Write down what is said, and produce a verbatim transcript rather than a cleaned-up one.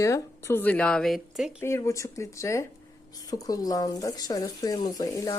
Tuz ilave ettik. bir buçuk litre su kullandık. Şöyle suyumuzu ilave